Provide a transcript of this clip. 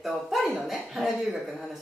パリのね、花留学の話。